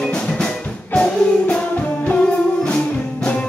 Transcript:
Baby,